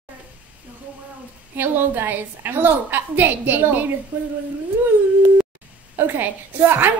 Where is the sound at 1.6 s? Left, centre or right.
Right.